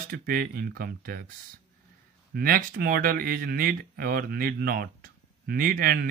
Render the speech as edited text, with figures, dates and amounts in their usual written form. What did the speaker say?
Pay income tax. Next model is need or need not. Need and